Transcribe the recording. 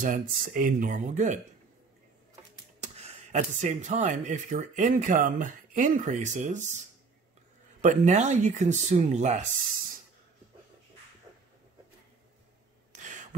A normal good. At the same time, if your income increases, but now you consume less,